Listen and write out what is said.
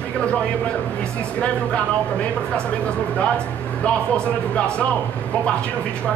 Clica no joinha e se inscreve no canal também para ficar sabendo das novidades. Dá uma força na divulgação, compartilha o vídeo com a